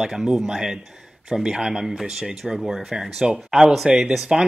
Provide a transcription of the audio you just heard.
Like I moved my head from behind my Memphis Shades Road Warrior fairing. So I will say this final